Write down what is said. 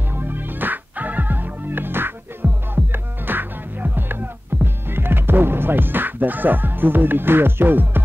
2, 3, hvad så? Du ved, vi kører show.